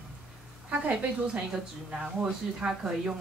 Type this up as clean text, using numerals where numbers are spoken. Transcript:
它可以被做成一个指南，或者是它可以用。